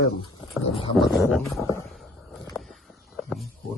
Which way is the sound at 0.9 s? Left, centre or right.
Centre.